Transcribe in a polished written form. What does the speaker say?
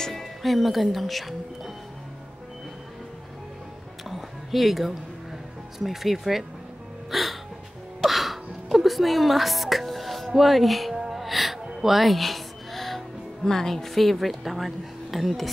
Ay, magandang shampoo. Oh, here you go. It's my favorite. Ubos na yung mask. Why? Why? My favorite one. And this.